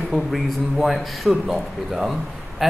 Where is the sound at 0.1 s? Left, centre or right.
Centre.